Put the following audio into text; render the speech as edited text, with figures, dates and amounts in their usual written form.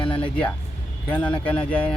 કેનાલે ગયા, કેનાલે જ્યાં.